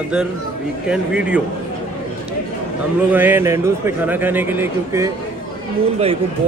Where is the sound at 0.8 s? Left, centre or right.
Centre.